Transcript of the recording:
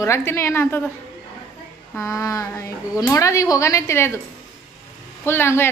3 ದಿನ ಏನಾಗ್ತದ? ಹಾಂ, ಈಗ ನೋಡೋದು, ಈಗ ಹೋಗಾನೆ ತಿಳಿಯೋದು ಫುಲ್. ಹಂಗೆ.